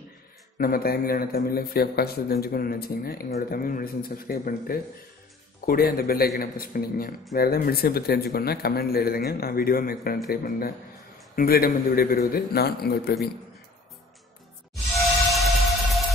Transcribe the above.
நம்ம தமிழான தமிழில் free of காஸ்ட்டில் தெரிஞ்சுக்கணும்னு நினச்சிங்கன்னா எங்களோட தமிழ் மெடிசன் சப்ஸ்கிரைப் பண்ணிட்டு கூட அந்த பெல் ஐக்கனை ப்ரெஸ் பண்ணிக்கங்க. வேறு ஏதாவது மெடிசன் பற்றி தெரிஞ்சுக்கணுன்னா கமெண்ட்டில் எழுதுங்க, நான் வீடியோவை மேக் பண்ண ட்ரை பண்ணுறேன். உங்களிடம் வந்து விடைபெறுவது நான் உங்கள் பிரவீன்.